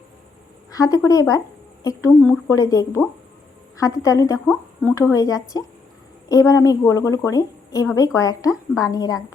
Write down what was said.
হাতে করে এবার একটু মুঠ করে দেখব। হাতে তালু দেখো মুঠো হয়ে যাচ্ছে। এবার আমি গোল গোল করে এভাবেই কয়েকটা বানিয়ে রাখব।